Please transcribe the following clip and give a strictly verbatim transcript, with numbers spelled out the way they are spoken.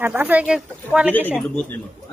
At asa kay kuan lagi siya. Lubot nimo.